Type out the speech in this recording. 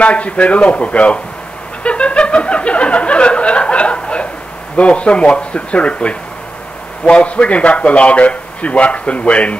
Tonight she played a local girl, though somewhat satirically. While swigging back the lager, she waxed and waned.